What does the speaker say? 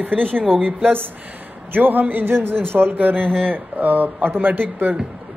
Finishing होगी। Plus जो हम इंजन इंस्टॉल कर रहे हैं ऑटोमेटिक पर।